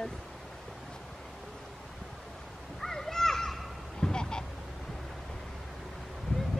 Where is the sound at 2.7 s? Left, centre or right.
Centre.